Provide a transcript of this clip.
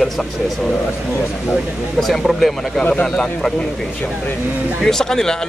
Successor. Kasi ang problema, nagkakaroon ng land fragmentation. Yung sa kanila,